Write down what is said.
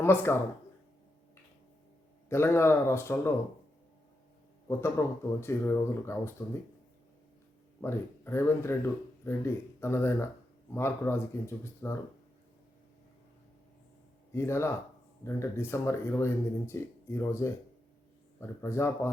నమస్కారం. తెలంగాణ రాష్ట్రంలో కొత్త ప్రభుత్వం వచ్చి 20 రోజులు కావస్తుంది. మరి రేవంత్ రెడ్డి తనదైన మార్కు రాజకీయం చూపిస్తున్నారు. ఈ నెల అంటే డిసెంబర్ 28 నుంచి ఈరోజే మరి ప్రజాపాలన.